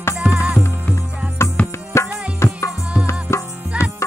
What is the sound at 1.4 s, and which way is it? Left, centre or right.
Music, left.